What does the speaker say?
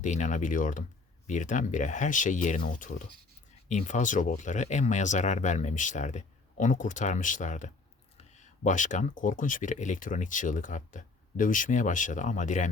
De inanabiliyordum. Birdenbire her şey yerine oturdu. İnfaz robotları Emma'ya zarar vermemişlerdi. Onu kurtarmışlardı. Başkan korkunç bir elektronik çığlık attı. Dövüşmeye başladı ama.